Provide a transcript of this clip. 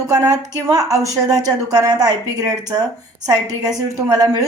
दुकानात किंवा औषधाच्या दुकानात IP ग्रेडचं सायट्रिक ॲसिड तुम्हाला मिळू.